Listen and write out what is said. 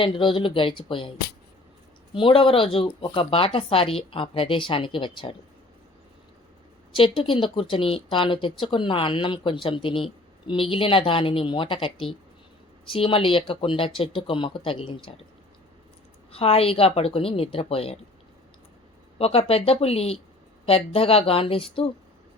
2 రోజులు గడిచిపోయాయి. మూడవ రోజు ఒక బాటసారి ఆ ప్రదేశానికి వచ్చాడు. చెట్టు కింద కూర్చుని తాను తెచ్చుకున్న అన్నం కొంచెం తిని మిగిలిన దానిని మూట కట్టి చీమలు ఎక్కకుండా చెట్టు కొమ్మకు తగిలించాడు. హాయిగా పడుకుని నిద్రపోయాడు. ఒక పెద్ద పులి పెద్దగా గాండ్రిస్తూ.